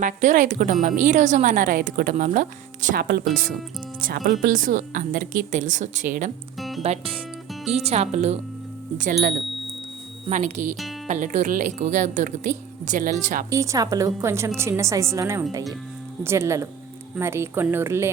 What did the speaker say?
Back to రైతు కుటుంబం. ఈరోజు మన రైతు కుటుంబంలో చేపల పులుసు. చేపల పులుసు అందరికీ తెలుసు చేయడం, బట్ ఈ చేపలు జల్లలు మనకి పల్లెటూరులో ఎక్కువగా దొరుకుతాయి. జల్లలు చేప. ఈ చేపలు కొంచెం చిన్న సైజులోనే ఉంటాయి జల్లలు. మరి కొన్ని ఊర్లో.